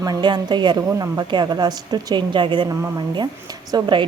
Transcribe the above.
ಮಂಡ್ಯ ಅಂತ ಯಾರಿಗೂ ನಂಬೋಕ್ಕೆ ಆಗಲ್ಲ, ಅಷ್ಟು ಚೇಂಜ್ ಆಗಿದೆ ನಮ್ಮ ಮಂಡ್ಯ. ಸೊ.